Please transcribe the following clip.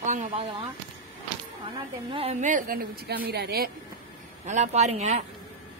வாங்க பார்க்கலாம். அண்ணா மேல் கண்டுபிடிச்சி காமிக்கிறாரு, நல்லா பாருங்க.